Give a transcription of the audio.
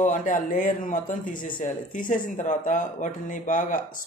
అంటే ఆ లేయర్ని మొత్తం తీసేసేయాలి. తీసేసిన తర్వాత వాటిని బాగా